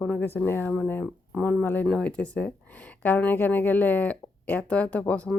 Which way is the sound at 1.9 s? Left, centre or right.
Centre.